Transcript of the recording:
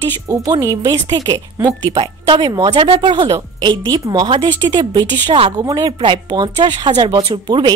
উপনিবেশ থেকে মুক্তি পায়। তবে মজার ব্যাপার হলো, এই দ্বীপ মহাদেশটিতে ব্রিটিশরা আগমনের প্রায় 50,000 বছর পূর্বে।